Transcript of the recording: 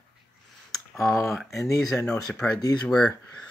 And these are no surprise. These were